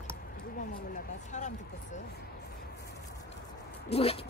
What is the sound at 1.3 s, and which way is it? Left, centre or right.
Speech, left.